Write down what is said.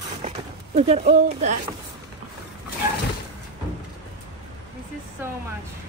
Look at all of that. This is so much.